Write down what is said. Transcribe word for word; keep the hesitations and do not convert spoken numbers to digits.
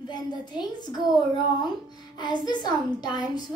When the things go wrong, as they sometimes